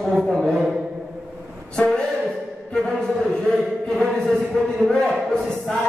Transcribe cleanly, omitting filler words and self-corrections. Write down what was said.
Povo também. São eles que vão nos eleger, que vão dizer se continua ou se sai.